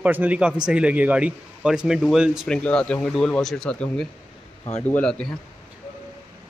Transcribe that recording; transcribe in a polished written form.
Personally काफ़ी सही लगी है गाड़ी। और इसमें डुअल स्प्रिंकलर आते होंगे, डुअल वॉशर्स आते होंगे, हाँ डुअल आते हैं।